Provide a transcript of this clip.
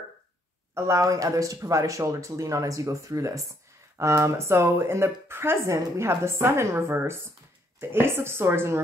Allowing others to provide a shoulder to lean on as you go through this. So in the present, we have the Sun in reverse, the Ace of Swords in